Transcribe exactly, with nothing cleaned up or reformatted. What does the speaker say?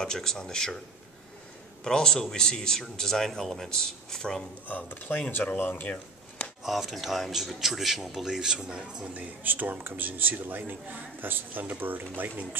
Objects on the shirt. But also we see certain design elements from uh, the planes that are along here. Oftentimes with traditional beliefs, when the, when the storm comes in, you see the lightning, that's the thunderbird, and lightning.